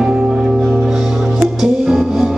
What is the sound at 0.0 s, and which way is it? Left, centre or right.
Music, centre.